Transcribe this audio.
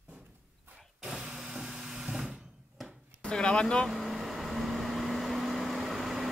Estoy grabando.